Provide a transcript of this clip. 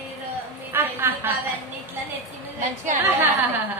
మీ పెళ్ళికి అవన్నీ ఇట్లా నెత్తి మీద మంచిగా.